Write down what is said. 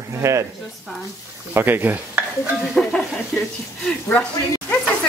Head. Just fine. Okay, good. Rushing. This is